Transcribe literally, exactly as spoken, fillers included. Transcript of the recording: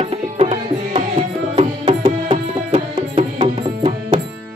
लिख दे मोरे।